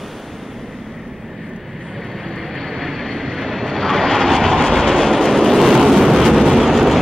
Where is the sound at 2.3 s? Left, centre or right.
Centre.